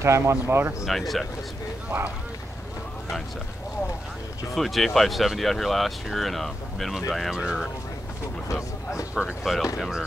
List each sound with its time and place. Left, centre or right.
0.0 s speech: right
0.8 s speech: centre
4.6 s speech: centre
9.1 s speech: centre